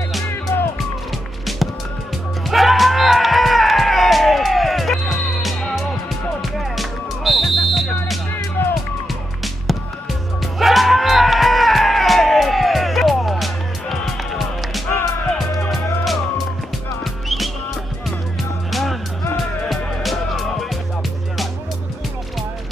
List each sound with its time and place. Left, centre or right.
0.5 s music: left
2.5 s music: centre
8.6 s music: left
10.4 s music: centre
18.7 s music: centre